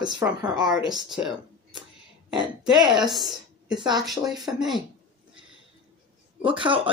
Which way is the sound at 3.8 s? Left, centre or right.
Centre.